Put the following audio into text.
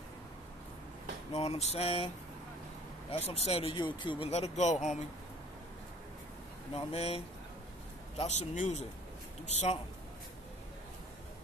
You know what I'm saying? That's what I'm saying to you, Cuban. Let it go, homie. You know what I mean? Drop some music. Do something.